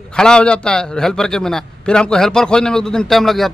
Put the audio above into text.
खड़ा हो जाता है हेल्पर के बिना, फिर हमको हेल्पर खोजने में 1-2 दिन टाइम लग जाता है।